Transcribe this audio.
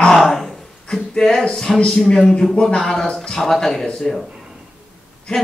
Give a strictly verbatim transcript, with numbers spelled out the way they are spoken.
아, 그때 삼십 명 죽고 나 하나 잡았다 그랬어요.